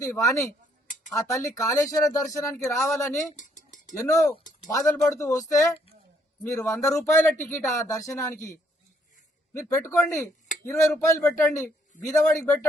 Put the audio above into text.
వాణి ఆ తల్లి కాళేశ్వర దర్శనానికి రావాలని ఎన్నో బాధలు పడుతూ వస్తే మీరు 100 రూపాయల టికెట్ ఆ దర్శనానికి మీరు పెట్టుకోండి, 20 రూపాయలు పెట్టండి, బీదవాడికి పెట్టండి.